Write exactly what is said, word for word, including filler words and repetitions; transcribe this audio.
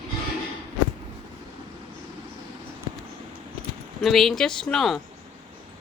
నువ్వేం చేస్తున్నావు?